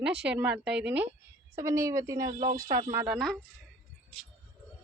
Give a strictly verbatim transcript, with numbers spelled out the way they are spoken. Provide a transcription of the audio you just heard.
Share ಮಾಡ್ತಾ ಇದ್ದೀನಿ. So ಬನ್ನಿ, ಇವತ್ತಿನ ವ್ಲಾಗ್ ಸ್ಟಾರ್ಟ್ ಮಾಡೋಣ.